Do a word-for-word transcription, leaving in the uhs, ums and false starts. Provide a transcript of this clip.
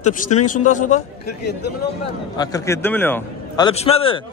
Pishdimi shunda savdo? qirq yetti million berdim. Ha, qirq yetti million. Hali pishmadi.